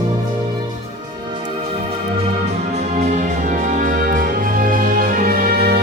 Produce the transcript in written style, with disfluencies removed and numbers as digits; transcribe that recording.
(no speech)